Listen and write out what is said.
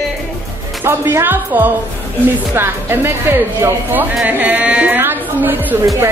On behalf of Mr. Emeka Ejiofor, who asked me to represent.